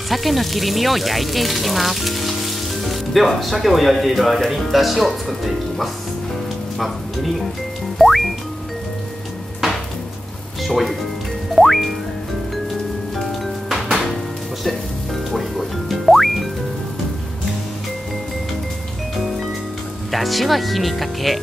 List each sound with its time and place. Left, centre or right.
0.1 s speech: centre
8.0 s music: centre
10.6 s speech: centre
11.5 s music: centre
15.9 s music: centre
20.1 s speech: centre